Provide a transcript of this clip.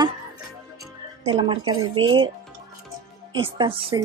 De la marca Bebé. Estas